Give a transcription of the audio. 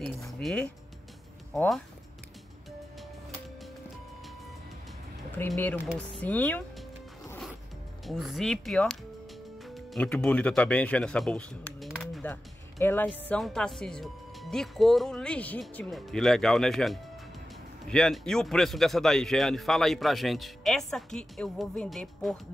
Vocês verem, ó. O primeiro bolsinho. O zip, ó. Muito bonita também, Jeane, essa bolsa. Linda. Elas são, Tarcísio, de couro legítimo. Que legal, né, Jeane? Jeane, e o preço dessa daí, Jeane? Fala aí pra gente. Essa aqui eu vou vender por